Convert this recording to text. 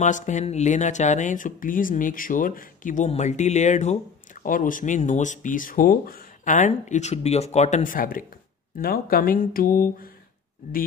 Mask पहन लेना चाह रहे हैं, so please make sure कि वो मल्टी लेयर्ड हो और उसमें नोज पीस हो and it should be of cotton fabric. Now coming to the